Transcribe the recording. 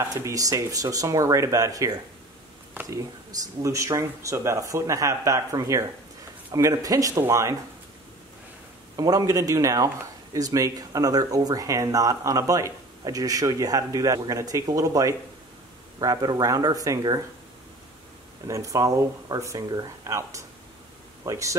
To be safe, so somewhere right about here. See, it's loose string, so about a foot and a half back from here. I'm going to pinch the line, and what I'm going to do now is make another overhand knot on a bight. I just showed you how to do that. We're going to take a little bight, wrap it around our finger, and then follow our finger out, like so.